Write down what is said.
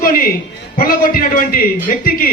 కొల్లగొట్టినటువంటి వ్యక్తికి.